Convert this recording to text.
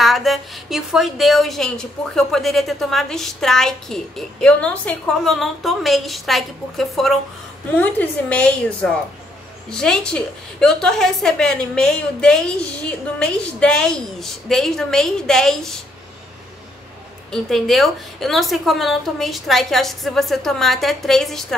E foi Deus, gente, porque eu poderia ter tomado strike. Eu não sei como eu não tomei strike, porque foram muitos e-mails, ó. Gente, eu tô recebendo e-mail desde do mês 10. Desde o mês 10. Entendeu? Eu não sei como eu não tomei strike. Eu acho que se você tomar até 3 strikes,